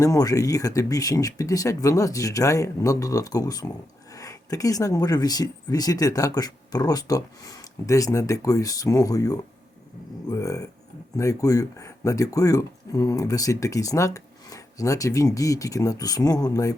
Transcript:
Не може їхати більше, ніж 50, вона з'їжджає на додаткову смугу. Такий знак може висіти також просто десь над якоюсь смугою, над якою висить такий знак, значить, він діє тільки на ту смугу, на яку.